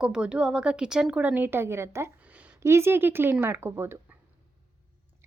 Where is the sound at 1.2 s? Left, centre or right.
Right.